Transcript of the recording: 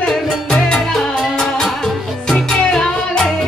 Rumbera. Así que dale.